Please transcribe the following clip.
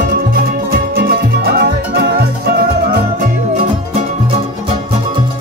Ay, más.